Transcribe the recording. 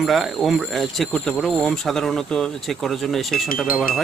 আমরা ওম চেক করতে পারবো। ওম সাধারণত চেক করার জন্য এই সেকশনটা ব্যবহার হয়।